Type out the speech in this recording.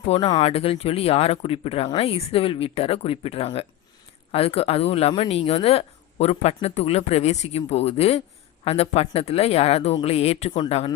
போன ஆடுகள்னு சொல்லி யாரை குறிப்பிடுறாங்கன்னா இஸ்ரவேல் வீட்டாரை குறிப்பிடுறாங்க. அதுவும் இல்லாமல் நீங்கள் வந்து ஒரு பட்டணத்துக்குள்ளே பிரவேசிக்கும் போது அந்த பட்டணத்தில் யாராவது உங்களை ஏற்றுக்கொண்டாங்கன்னா.